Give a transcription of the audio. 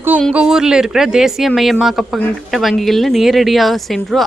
உங்கள் ஊரில் இருக்கிற தேசியமயமாக்கப்பட்ட வங்கிகளில் நேரடியாக சென்றோ.